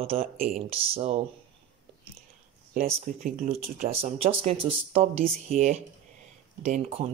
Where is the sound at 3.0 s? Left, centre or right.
Right.